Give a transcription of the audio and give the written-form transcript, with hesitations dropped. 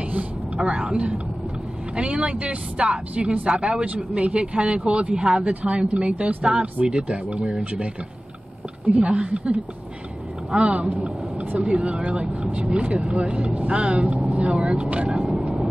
Around. I mean, like, there's stops you can stop at, which make it kind of cool if you have the time to make those stops. We did that when we were in Jamaica. Yeah. Some people are like, Jamaica, what? No, we're in Florida.